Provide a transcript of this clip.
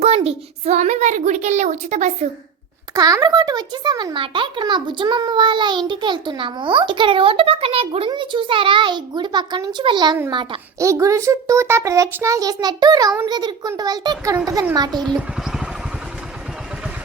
ఇదిగోండి స్వామివారి గుడికెళ్ళే ఉచిత బస్సు. కామరకోట వచ్చేసామన్నమాట. ఇక్కడ మా బుజ్జమ్మమ్మ వాళ్ళ ఇంటికి వెళ్తున్నాము. ఇక్కడ రోడ్డు పక్కనే గుడి ఉంది చూసారా? ఈ గుడి పక్క నుంచి వెళ్ళాలన్నమాట. ఈ గుడి చుట్టూ ప్రదక్షిణాలు చేసినట్టు రౌండ్ గా తిరుక్కుంటూ వెళ్తే ఇక్కడ ఉంటదన్నమాట ఇల్లు.